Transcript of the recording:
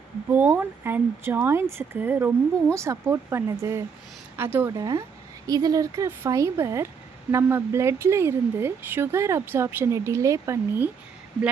Phone and ஜாயின்ஸுக்கு ரொம்பவும் support பண்ணுது. அதோட இதில் இருக்கிற ஃபைபர் நம்ம பிளட்டில் இருந்து சுகர் அப்சார்ப்ஷனை டிலே பண்ணி.